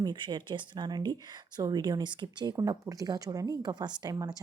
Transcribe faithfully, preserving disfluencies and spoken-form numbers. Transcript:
మీకు షేర్ చేస్తున్నానండి. సో వీడియోని స్కిప్ చేయకుండా పూర్తిగా చూడండి. ఇంకా ఫస్ట్ టైం మన